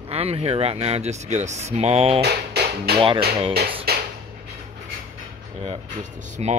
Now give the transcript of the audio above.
I'm here right now just to get a small water hose. Yeah, just a small.